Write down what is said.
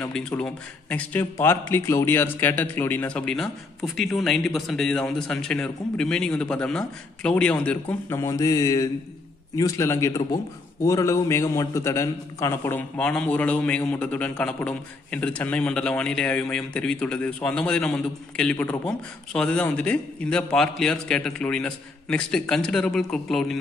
அப்படின்னு சொல்லுவோம். Next partly cloudy or scattered cloudiness அப்படின்னா 50 to 90% தான் வந்து சன்ஷைன் இருக்கும். ரிமைனிங் வந்து பார்த்தோம்னா க்ளௌடியாக வந்து இருக்கும். நம்ம வந்து நியூஸ்லலாம் கேட்டிருப்போம், ஓரளவு மேகமூட்டத்துடன் காணப்படும், வானம் ஓரளவு மேகமூட்டத்துடன் காணப்படும் என்று சென்னை மண்டல வானிலை ஆய்வு மையம் தெரிவித்துள்ளது. ஸோ அந்த மாதிரி நம்ம வந்து கேள்விப்பட்டிருப்போம். ஸோ அதுதான் வந்துட்டு இந்த partly or scattered cloudiness. Next considerable cloudiness.